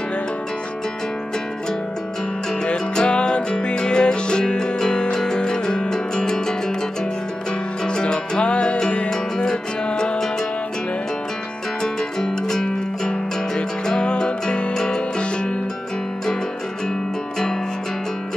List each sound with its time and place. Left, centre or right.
2.6 s music: left
7.8 s music: left
11.8 s music: centre